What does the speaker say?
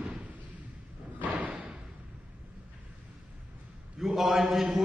You are indeed